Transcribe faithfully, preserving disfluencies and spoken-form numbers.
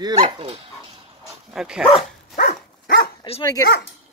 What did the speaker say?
Beautiful. Okay. I just want to get.